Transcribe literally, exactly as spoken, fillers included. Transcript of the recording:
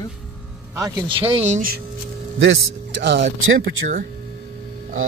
I can change this uh, temperature.